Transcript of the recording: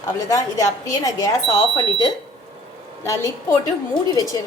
அவ்வளோதான். இதை அப்படியே நான் கேஸ் ஆஃப் பண்ணிவிட்டு நான் லிட் போட்டு மூடி வச்சிடுறேன்.